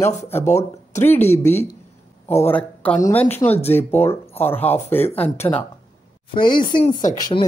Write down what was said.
Of about 3 dB over a conventional J-pole or half-wave antenna. Phasing section.